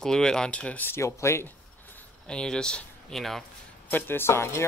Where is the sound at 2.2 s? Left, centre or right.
Centre.